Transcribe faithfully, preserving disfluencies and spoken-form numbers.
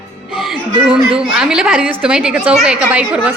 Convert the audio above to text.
धूम धूम. आम्ही लय भारी दिसतो माहिती आहे का? चौघ एका बाईकवर बस.